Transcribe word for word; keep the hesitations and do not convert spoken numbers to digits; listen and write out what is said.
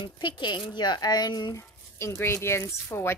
Picking your own ingredients for what.